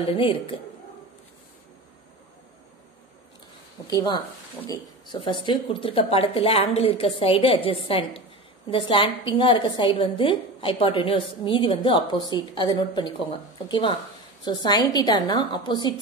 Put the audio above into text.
இருக்கு. ஓகேவா? Okay. So first கொடுத்துருக்க படத்தில் ஆங்கிள் இருக்க சைடு அட்ஜசன்ட், இந்த ஸ்லாண்டிங்காக இருக்க சைடு வந்து ஹைபாட்டனியூஸ், மீதி வந்து ஆப்போசிட். அதை நோட் பண்ணிக்கோங்க. ஓகேவா? So sign டீட்டானா opposite.